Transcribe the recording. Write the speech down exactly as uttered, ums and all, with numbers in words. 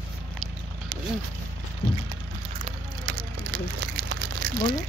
बोलो।